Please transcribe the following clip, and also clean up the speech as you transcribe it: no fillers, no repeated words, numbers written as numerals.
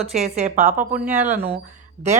చేసే పాపపుణ్యాలను.